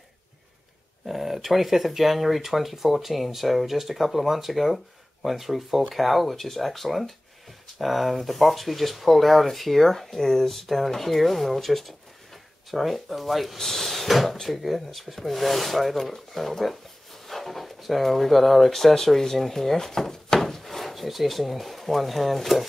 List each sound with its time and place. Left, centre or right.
1.0 s speech: centre
20.3 s speech: centre